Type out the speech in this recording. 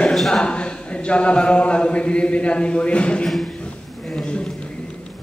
Già la parola, come direbbe Nanni Moretti.